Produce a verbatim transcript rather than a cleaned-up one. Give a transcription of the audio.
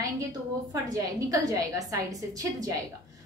तो वो फट जाए, निकल जाएगा, साइड से छिद जाएगा।